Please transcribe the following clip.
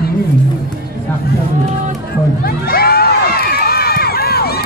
Axel Court.